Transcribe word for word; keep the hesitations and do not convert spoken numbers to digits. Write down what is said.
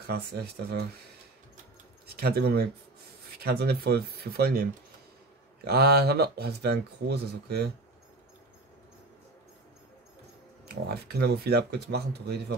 Krass, echt, also. Ich kann es immer nur, ich kann es nicht voll, für voll nehmen. Ah, haben wir, oh, das wäre ein großes, okay. Oh, wir können aber viele Upgrades machen, theoretisch.